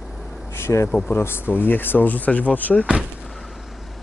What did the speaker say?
Się po prostu nie chcą rzucać w oczy.